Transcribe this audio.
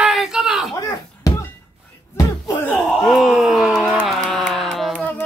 干嘛？